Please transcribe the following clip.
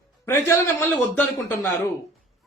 ప్రజలు మిమ్మల్ని వద్దనుకుంటున్నారు.